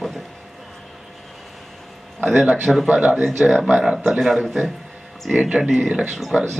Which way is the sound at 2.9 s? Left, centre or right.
Right.